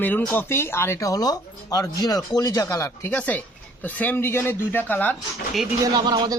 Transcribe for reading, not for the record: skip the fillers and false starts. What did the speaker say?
Maroon coffee, আর এটা হলো original কলিজা কালার, ঠিক আছে? তো সেম ডিজাইনের দুইটা কালার। এই ডিজাইন আবার আমাদের।